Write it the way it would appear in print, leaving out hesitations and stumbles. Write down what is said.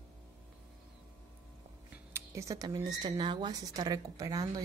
Esta también está en agua, se está recuperando.